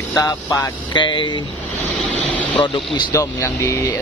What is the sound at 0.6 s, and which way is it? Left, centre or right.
Speech, left.